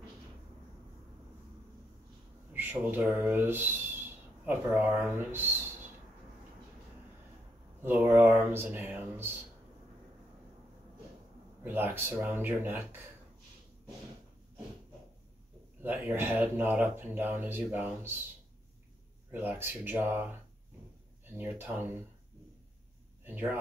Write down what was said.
Shoulders, upper arms, lower arms and hands. Relax around your neck. Let your head nod up and down as you bounce. Relax your jaw and your tongue and your